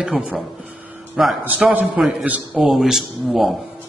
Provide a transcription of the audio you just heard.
Come from? Right, the starting point is always 1.